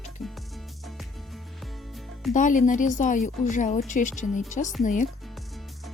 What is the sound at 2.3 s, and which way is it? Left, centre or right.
Speech, left.